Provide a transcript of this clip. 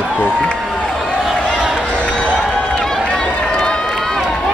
Difficulty.